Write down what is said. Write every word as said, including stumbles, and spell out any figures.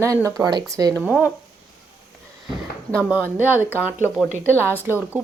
என்ன ப்ராடக்ட்ஸ் வேணுமோ நம்ம வந்து அது கார்ட்டில் போட்டுட்டு லாஸ்ட்டில் ஒரு.